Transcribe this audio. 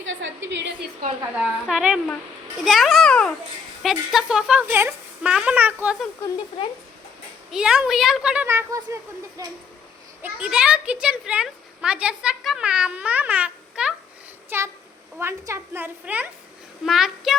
సర్ది వీడియో తీసుకోవాలి కదా. సరే అమ్మా. ఇదేమో పెద్ద సోఫా ఫ్రెండ్స్, మా అమ్మ నా కోసం కొంది ఫ్రెండ్స్. ఇదేమో ఉయ్యాలు కూడా నా కోసమే కొంది ఫ్రెండ్స్. ఇదేమో కిచెన్ ఫ్రెండ్స్. మా జస్సక్క, మా అమ్మ, మా అక్క వంట చేస్తున్నారు ఫ్రెండ్స్. మా అక్క.